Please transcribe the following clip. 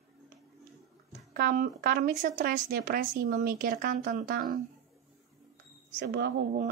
Karmic stres, depresi, memikirkan tentang sebuah hubungan.